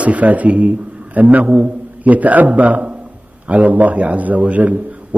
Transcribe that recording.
صفاته أنه يتأبى على الله عز وجل.